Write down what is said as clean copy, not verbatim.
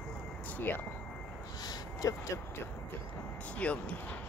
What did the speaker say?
귀여워. 쩝쩝쩝쩝. 귀요미.